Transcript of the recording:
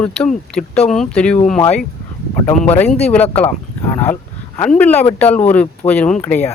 குறித்தும் திட்டமும் தெளிவுமாய் படம் வரைந்து விளக்கலாம். ஆனால் அன்பில்லாவிட்டால் ஒரு பிரயோஜனமும் கிடையாது.